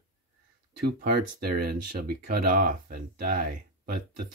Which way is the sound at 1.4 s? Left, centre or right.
Right.